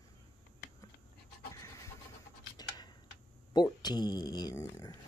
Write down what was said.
14.